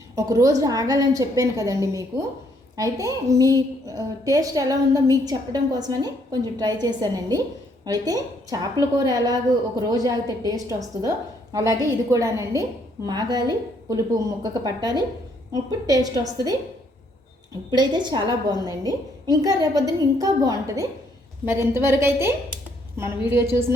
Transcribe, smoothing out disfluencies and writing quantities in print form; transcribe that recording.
ఒక రోజు ఆగాలని చెప్పాను కదండి మీకు. అయితే మీ టేస్ట్ ఎలా ఉందో మీకు చెప్పడం కోసమని కొంచెం ట్రై చేశానండి. అయితే చేపల కూర ఎలాగో ఒక రోజు ఆగితే టేస్ట్ వస్తుందో అలాగే ఇది కూడానండి మాగాలి, పులుపు ముక్కకు పట్టాలి, అప్పుడు టేస్ట్ వస్తుంది. ఇప్పుడైతే చాలా బాగుందండి. ఇంకా రేపొద్దున ఇంకా బాగుంటుంది. మరి ఇంతవరకు అయితే మన వీడియో చూసిన.